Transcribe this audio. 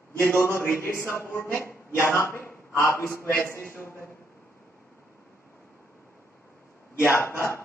ये दोनों rigid support है। यहाँ पे आप इसको ऐसे शो करें, ये आपका।